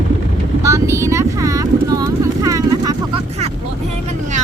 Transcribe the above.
ตอนนี้นะคะคุณน้องข้างๆนะคะเขาก็ขัดรถให้มันเงา